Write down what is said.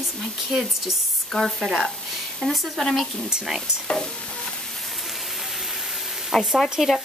My kids just scarf it up. And this is what I'm making tonight. I sauteed up